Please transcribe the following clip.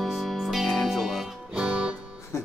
For Angela.